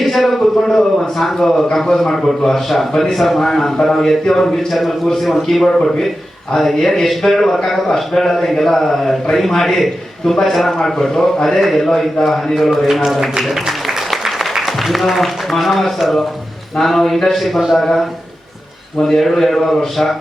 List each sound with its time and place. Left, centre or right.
0.0 s a man's voice: centre
11.4 s speech: centre
13.4 s a sound: centre
16.7 s a man's voice: centre